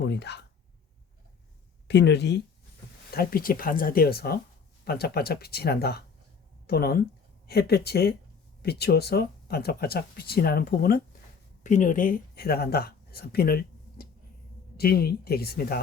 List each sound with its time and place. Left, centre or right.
0.0 s speech: left
1.9 s speech: left